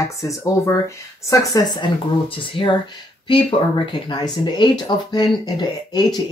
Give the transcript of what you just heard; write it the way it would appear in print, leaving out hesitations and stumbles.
Is over. Success and growth is here. People are recognizing the Eight of Pen and the 8.